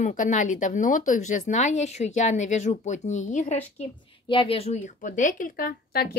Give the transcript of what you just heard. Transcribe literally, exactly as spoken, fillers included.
Каналі давно, той вже знає, що я не в'яжу по одній іграшці, я в'яжу їх по декілька, так.